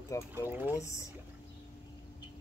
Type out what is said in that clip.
Of the hose.